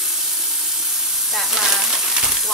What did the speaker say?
Got my